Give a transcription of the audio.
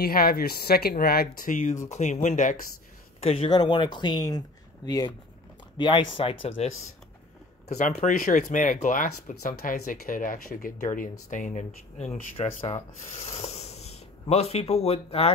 You have your second rag to use to clean Windex, because you're going to want to clean the eyesights of this, because I'm pretty sure it's made of glass, but sometimes it could actually get dirty and stained and stressed out. Most people would